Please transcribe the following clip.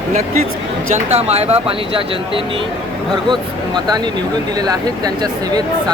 नक्कीच जनता मायबाप आणि ज्या जनतेनी भरघोस मतांनी निवडून दिलेलं आहे त्यांच्या सेवेत.